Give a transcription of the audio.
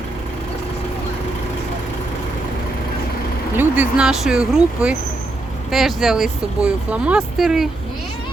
Люди з нашої групи теж взяли з собою фломастери.